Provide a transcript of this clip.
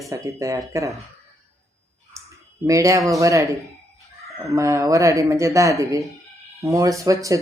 साठी तयार करा. मेढ्या व वराडी, वराडी म्हणजे 10 दिवे, मोळ स्वच्छ.